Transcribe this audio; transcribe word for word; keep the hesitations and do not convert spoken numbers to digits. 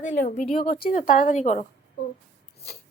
Video করছি তো, তাড়াতাড়ি করো। ও।